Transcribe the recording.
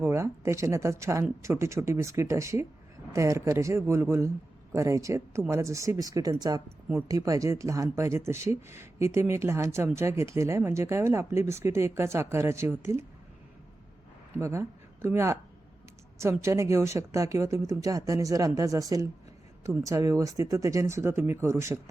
गोळा. त्याच्याने आता छान छोटी छोटी बिस्किट अशी तयार करायची, गोल गोल करायचे. तुम्हाला जशी बिस्किटांचा मोठी पाहिजे, लहान पाहिजे तशी. इथे मी एक लहान चमचा घेतलेला आहे, म्हणजे काय होईल, आपली बिस्किट एकाच आकाराची होतील. बघा, तुम्ही चमच्याने घेऊ शकता किंवा तुम्ही तुमच्या हाताने जर अंदाज असेल तुमचा व्यवस्थित तर त्याच्याने सुद्धा तुम्ही करू शकता.